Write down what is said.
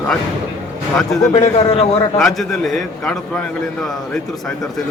ಬೆಳೆಗಾರರ ಹೋರಾಟ. ರಾಜ್ಯದಲ್ಲಿ ಕಾಡು ಪ್ರಾಣಿಗಳಿಂದ ರೈತರು ಸಾಯ್ತಾರೆ.